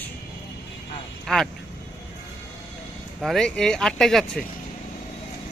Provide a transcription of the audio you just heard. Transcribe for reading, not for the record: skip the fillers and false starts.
8। তাহলে এই 8টাই যাচ্ছে।